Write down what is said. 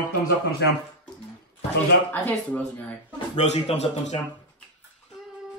Thumbs up, thumbs down. Thumbs up. I taste the rosemary. Rosie, thumbs up, thumbs down.